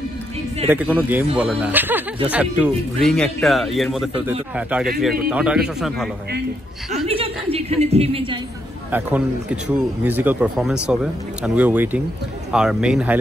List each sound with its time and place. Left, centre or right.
0.7 s speech: centre
7.5 s speech: right
8.9 s speech: centre